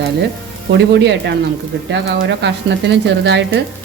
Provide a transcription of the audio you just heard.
പൊടി പൊടിയായിട്ടാണ് നമുക്ക് കിട്ടുക. ഓരോ കഷ്ണത്തിനും ചെറുതായിട്ട്.